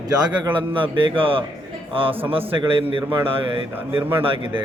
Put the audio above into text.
ಜಾಗಗಳನ್ನು ಬೇಗ ಸಮಸ್ಯೆಗಳೇನು ನಿರ್ಮಾಣ ಆಗಿದೆ.